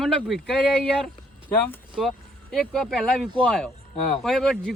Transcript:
મને ભીટકાઈ રહ્યા યાર. કેમ? તો એક પહેલા વિકો આવ્યો. હા. પછી પેલો.